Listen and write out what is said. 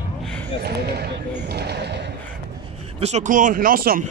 This is so cool and awesome.